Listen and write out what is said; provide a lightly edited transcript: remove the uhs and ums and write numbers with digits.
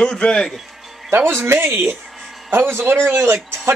Ludwig! That was me! I was literally like touching.